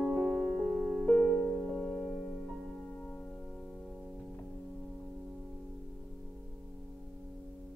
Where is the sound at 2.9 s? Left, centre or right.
Centre.